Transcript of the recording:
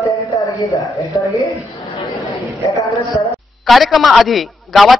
8 ಅರ್ಗಿದ. ಎಷ್ಟು ಅರ್ಗಿ? ಯಾಕಂದ್ರೆ कार्यक्रमाआधी गावात.